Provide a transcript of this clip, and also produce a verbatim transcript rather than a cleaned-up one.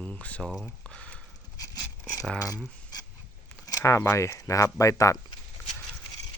สอง สาม ห้าใบนะครับ ใบตัด